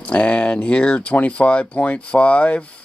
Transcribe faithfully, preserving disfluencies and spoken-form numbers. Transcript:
And here twenty-five point five.